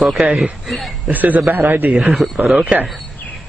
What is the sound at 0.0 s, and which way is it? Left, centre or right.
Speech, centre.